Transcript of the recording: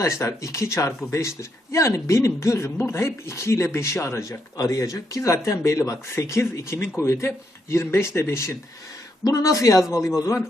Arkadaşlar 2 çarpı 5'tir. Yani benim gözüm burada hep 2 ile 5'i arayacak ki zaten belli bak 8 2'nin kuvveti 25 ile 5'in. Bunu nasıl yazmalıyım o zaman?